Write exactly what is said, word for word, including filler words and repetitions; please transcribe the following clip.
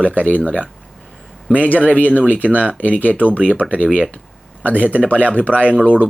കരയുന്ന ഒരാൾ. മേജർ രവി എന്ന് വിളിക്കുന്ന എനിക്ക് ഏറ്റവും പ്രിയപ്പെട്ട രവിയേട്ടൻ, അദ്ദേഹത്തിന്റെ പല അഭിപ്രായങ്ങളോടും.